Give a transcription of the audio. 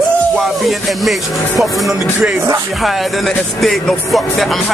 YB and MH, puffing on the grave, got me higher than the estate, no fuck that, I'm high.